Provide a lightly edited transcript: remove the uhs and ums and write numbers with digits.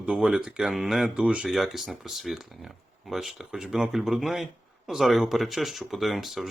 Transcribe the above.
Доволі таке не дуже якісне просвітлення. Бачите, хоч бінокль брудний, ну, зараз його перечищу, подивимося.